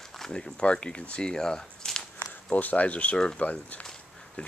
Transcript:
And you can park. You can see both sides are served by the